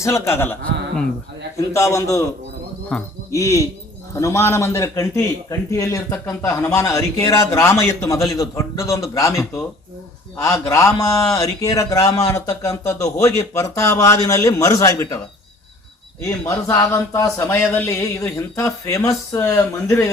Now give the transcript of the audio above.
ವರ್ಣಿಸಲಿಕ್ಕಾಗಲ್ಲ. ಇಂಥ ಒಂದು ಈ ಹನುಮಾನ ಮಂದಿರ ಕಂಠಿಯಲ್ಲಿ ಇರ್ತಕ್ಕಂಥ ಹನುಮಾನ ಅರಿಕೇರ ಗ್ರಾಮ ಇತ್ತು ಮೊದಲಿದು, ದೊಡ್ಡದೊಂದು ಗ್ರಾಮ ಇತ್ತು. ಆ ಗ್ರಾಮ ಅರಿಕೇರ ಗ್ರಾಮ ಅನ್ನತಕ್ಕಂಥದ್ದು ಹೋಗಿ ಪರ್ತಾಬಾದಿನಲ್ಲಿ ಮರಸಾಗ್ಬಿಟ್ಟದ. ಈ ಮರಸಾದಂಥ ಸಮಯದಲ್ಲಿ ಇದು ಇಂಥ ಫೇಮಸ್ ಮಂದಿರ.